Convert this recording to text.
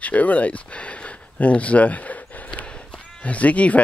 Germinates. There's Ziggy.